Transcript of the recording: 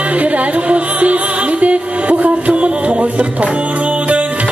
Тэр ариун улсын мэдээ бүх ард түмэнд тунхаглах тун.